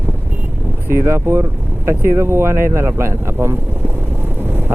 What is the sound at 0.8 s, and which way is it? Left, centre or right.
Speech, right.